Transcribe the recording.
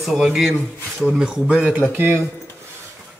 סורגים שעוד מחוברת לקיר.